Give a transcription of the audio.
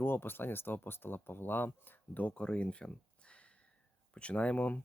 Другого послання святого апостола Павла до Коринфян. Починаємо.